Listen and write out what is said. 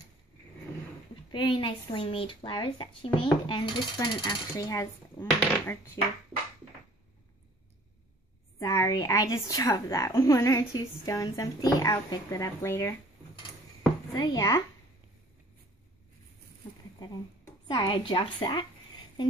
Very nicely made flowers that she made, and this one actually has one or two. Sorry, I just dropped that one or two stones empty. I'll pick that up later. So yeah, I'll put that in. Sorry, I dropped that.